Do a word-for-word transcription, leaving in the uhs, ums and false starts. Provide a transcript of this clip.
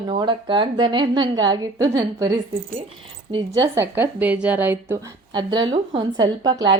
ನೋಡೋಕ್ಕಾಗ್ದೇ ನಂಗೆ ಆಗಿತ್ತು ನನ್ನ ಪರಿಸ್ಥಿತಿ. ನಿಜ ಸಖತ್ ಬೇಜಾರಾಯಿತು. ಅದರಲ್ಲೂ ಒಂದು ಸ್ವಲ್ಪ ಕ್ಲಾರಿಟಿ.